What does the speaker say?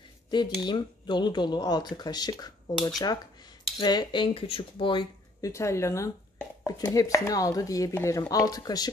Dediğim dolu dolu 6 kaşık olacak. Ve en küçük boy Nutella'nın bütün hepsini aldı diyebilirim. 6 kaşık.